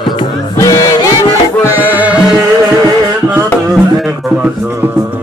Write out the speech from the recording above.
Frè de frè, nan tout kòmansman.